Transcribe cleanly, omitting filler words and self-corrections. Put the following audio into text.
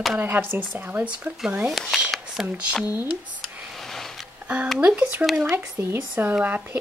I thought I'd have some salads for lunch, some cheese. Lucas really likes these, so I